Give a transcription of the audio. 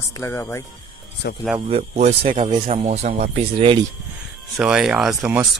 मस्त लगा भाई। सो फिलहाल वैसे का वैसा मौसम वापस रेडी। सो भाई आज तो मस्त।